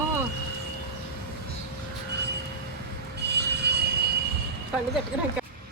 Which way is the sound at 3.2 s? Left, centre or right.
Right.